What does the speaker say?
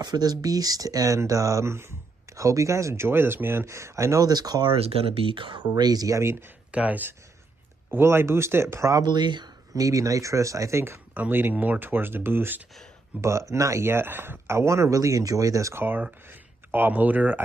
For this beast, and hope you guys enjoy this, man. I know this car is going to be crazy. I mean, guys, will I boost it? Probably. Maybe nitrous. I think I'm leaning more towards the boost, but not yet. I want to really enjoy this car all motor.